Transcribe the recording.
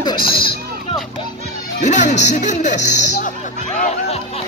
5 segundos.